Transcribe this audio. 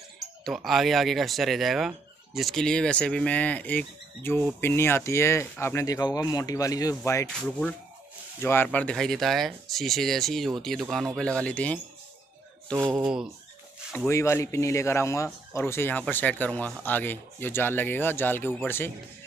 तो आगे आगे का हिस्सा रह जाएगा, जिसके लिए वैसे भी मैं एक जो पिन्नी आती है, आपने देखा होगा मोटी वाली जो वाइट बिल्कुल जो आर पार दिखाई देता है, शीशे जैसी जो होती है, दुकानों पे लगा लेते हैं, तो वही वाली पिन्नी लेकर आऊँगा और उसे यहाँ पर सेट करूँगा। आगे जो जाल लगेगा, जाल के ऊपर से।